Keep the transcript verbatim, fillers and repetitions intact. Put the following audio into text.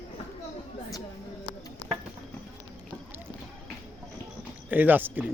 এই যে আইসক্রিম।